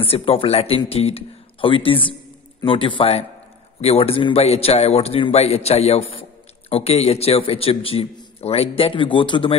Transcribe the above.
Concept of latent heat, how it is notify, okay, what is meant by HI, what is meant by HIF, okay, HF, HFG, like that we go through the my.